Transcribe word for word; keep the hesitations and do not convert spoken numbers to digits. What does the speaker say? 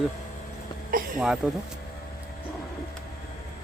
હું આ તો છું.